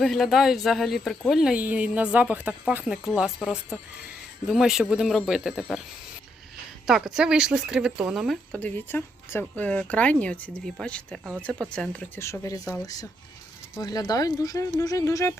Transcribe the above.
Виглядають взагалі прикольно і на запах так пахне клас просто. Думаю, що будемо робити тепер. Так, це вийшли з креветонами. Подивіться, це крайні оці дві, бачите, а оце по центру ті, що вирізалися. Виглядають дуже-дуже-дуже.